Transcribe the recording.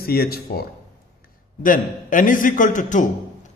CH4. Then N is equal to 2.